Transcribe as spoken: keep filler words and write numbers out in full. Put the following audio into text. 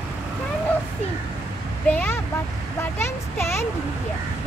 Can you see where what, what I'm standing here?